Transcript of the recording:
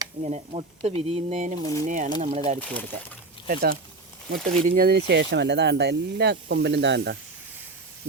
ഇങ്ങനെ മൊട്ട് വിരിയുന്നതിന് മുന്നെയാണ് നമ്മളിത് അടിച്ചു കൊടുക്കുക കേട്ടോ. മൊട്ട് വിരിഞ്ഞതിന് ശേഷമല്ല. അതാണ്ട എല്ലാ കൊമ്പിലും താണ്ട.